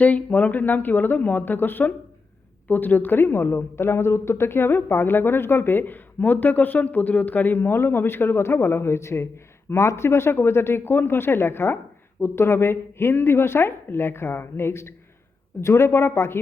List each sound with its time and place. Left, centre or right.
0.0 s a woman's voice: left